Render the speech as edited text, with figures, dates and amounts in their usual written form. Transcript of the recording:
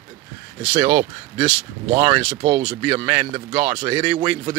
And say, oh, this Warren is supposed to be a man of God. So here they waiting for